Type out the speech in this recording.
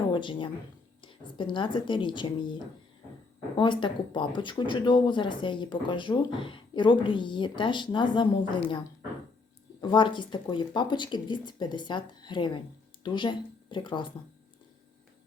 Народження, з 15-річчям її. Ось таку папочку чудову, зараз я її покажу і роблю її теж на замовлення. Вартість такої папочки 250 гривень. Дуже прекрасно.